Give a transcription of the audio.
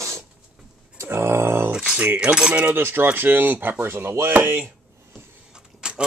Let's see. Implement of Destruction, Peppers in the Way.